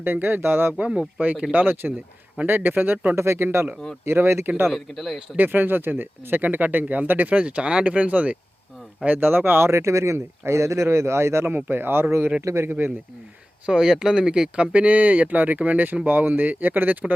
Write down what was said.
కటింగ్కి దాదాపుగా 30 క్వింటాలు వచ్చింది. అంటే డిఫరెన్స్ 25 క్వింటాలు, 25 క్వింటాలు 25 క్వింటాల ఎక్స్ట్రా డిఫరెన్స్ వచ్చింది సెకండ్ కటింగ్కి. అంత డిఫరెన్స్, చాలా డిఫరెన్స్ అది. అది దాదాపు 6 రెట్లు పెరిగింది. 5 5 25, 5 6 30, 6 రెట్లు పెరిగిపోయింది. సో ఎట్లుంది మీకు ఈ కంపెనీ? ఎట్లా రికమెండేషన్ బాగుంది? ఎక్కడ తెచ్చుకుంటారు?